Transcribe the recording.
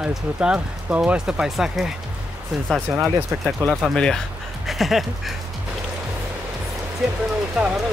A disfrutar todo este paisaje sensacional y espectacular, familia. Siempre me gusta grabar.